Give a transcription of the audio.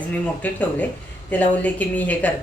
मी मोठे ठेवले. तिला बोलले की मी हे करते.